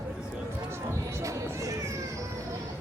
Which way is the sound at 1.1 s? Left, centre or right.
Right.